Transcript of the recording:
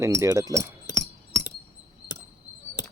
இந்த இடத்துல.